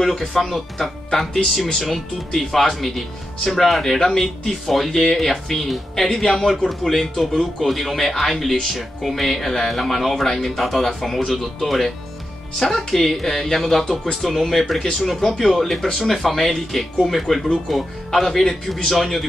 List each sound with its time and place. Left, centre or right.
0.0 s speech: centre
1.3 s speech: centre
1.9 s speech: centre
15.2 s speech: centre